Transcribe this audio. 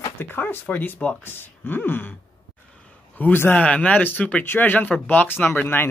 The cards for this box. Huzzah! Another super treasure for box number 9.